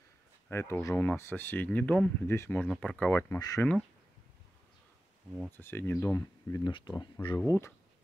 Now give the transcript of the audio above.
А это уже у нас соседний дом. Здесь можно парковать машину. Вот соседний дом, видно, что живут.